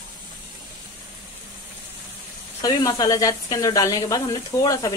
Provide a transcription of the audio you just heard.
सभी मसाला जात इसके अंदर डालने के बाद हमने थोड़ा सा भी।